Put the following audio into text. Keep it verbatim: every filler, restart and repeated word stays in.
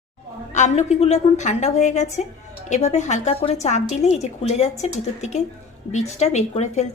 আমলকিগুলো এখন ঠান্ডা হয়ে গেছে। এভাবে হালকা করে চাপ দিলে এই যে খুলে যাচ্ছে, ভেতর থেকে বীজটা বের করে ফেলতে।